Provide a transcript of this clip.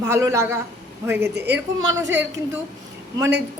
ভালো লাগা হয়ে গেছে। এরকম মানুষের কিন্তু মানে।